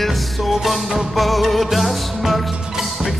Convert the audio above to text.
Ist so wunderbar, das macht mich.